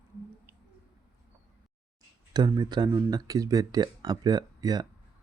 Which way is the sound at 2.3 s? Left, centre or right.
Centre.